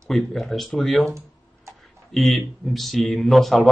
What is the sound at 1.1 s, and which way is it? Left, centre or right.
Computer keyboard, right.